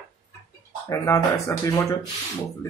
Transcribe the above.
Another SFP module, move.